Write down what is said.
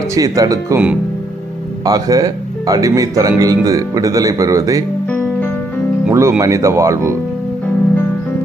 வளர்ச்சியை தடுக்கும் அக அடிமைத்தனங்களிலிருந்து விடுதலை பெறுவதே முழு மனித வாழ்வு.